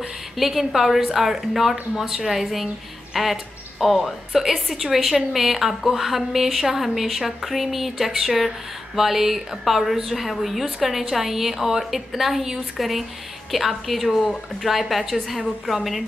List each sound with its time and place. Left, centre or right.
0.4 s a woman's voice: centre